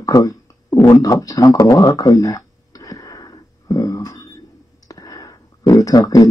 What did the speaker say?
ឃើញ4 10ឆ្នាំក៏រកអត់ឃើញដែរ។ គឺថាគេ។